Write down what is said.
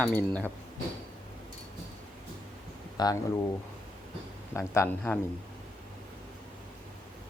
5 มิลนะครับ รางรู รางตัน 5 มิล